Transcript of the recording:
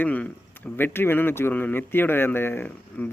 வெற்றி வேணும்னு வச்சுக்கிறோங்க, நெத்தியோட அந்த.